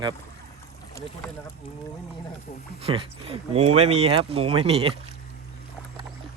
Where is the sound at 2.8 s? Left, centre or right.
Centre.